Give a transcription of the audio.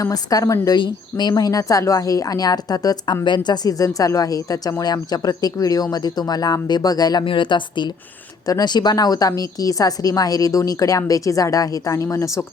नमस्कार मंडळी, मे महिना चालू आहे आणि अर्थातच आंब्यांचा सीझन चालू आहे. त्याच्यामुळे आमच्या प्रत्येक व्हिडिओमध्ये तुम्हाला आंबे बघायला मिळत असतील. तर नशिबान आहोत आम्ही की सासरी माहेरी दोन्हीकडे आंब्याची झाडं आहेत आणि मनसोक्त.